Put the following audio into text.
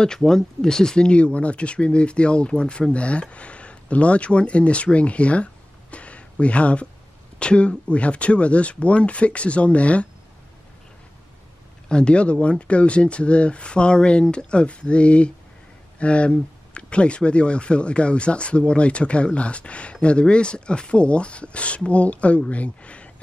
Large one, this is the new one, I've just removed the old one from there. The large one in this ring here, we have two others. One fixes on there, and the other one goes into the far end of the place where the oil filter goes. That's the one I took out last. Now there is a fourth small O-ring.